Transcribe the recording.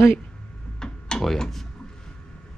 はい。こういうやつ。